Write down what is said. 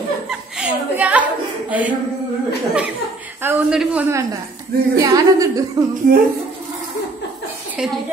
ഒന്നുകൂടി പോന്ന് വേണ്ട, ഞാനതിടും.